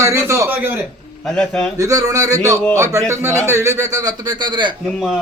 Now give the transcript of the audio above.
ಹರಿತು. ಸತ್ತೋಗ್ಯವ್ರೆ. ಅಲ್ಲ ಸರ್. ಇದು ಋಣ ಹರಿತು. ನೀವು ಆ ಬೆಟ್ಟದ ಮೇಲಿಂದ ಇಳಿಬೇಕಾದ್ರೆ, ಹತ್ಬೇಕಾದ್ರೆ. ನಿಮ್ಮ.